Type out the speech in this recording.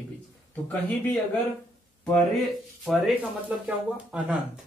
बीच। तो कहीं भी अगर परे, परे का मतलब क्या हुआ? अनंत।